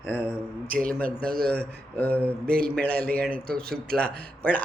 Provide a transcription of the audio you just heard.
जेलमधनं bell मिळाली आणि तो सुटला. पण.